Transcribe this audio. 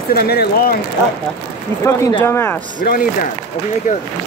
Than a minute long. You fucking dumbass. We don't need that. We make a.